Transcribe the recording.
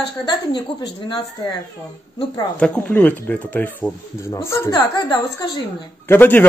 Когда ты мне купишь 12-й iPhone? Ну, правда. Да куплю я тебе этот iPhone 12. Ну, когда? Когда? Вот скажи мне. Когда 9.